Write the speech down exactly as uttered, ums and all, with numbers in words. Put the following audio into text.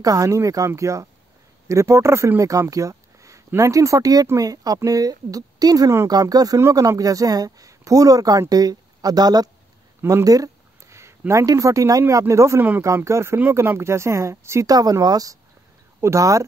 कहानी में काम किया, रिपोर्टर फिल्म में काम किया। Nineteen forty eight में आपने तीन फिल्मों में काम किया और फिल्मों के नाम कुछ ऐसे हैं फूल और कांटे, अदालत, मंदिर। Nineteen forty nine में आपने दो फिल्मों में काम किया और फिल्मों के नाम कुछ ऐसे हैं सीता वनवास, उधार।